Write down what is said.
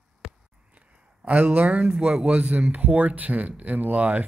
I learned what was important in life.